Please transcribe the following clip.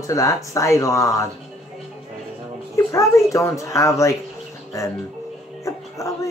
To that side, lad. You probably don't have like, you probably.